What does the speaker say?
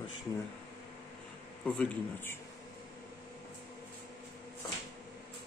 Właśnie powyginać.